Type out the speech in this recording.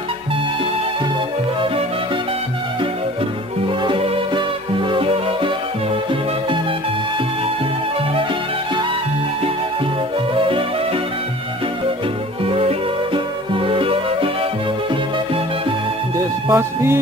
Despacito.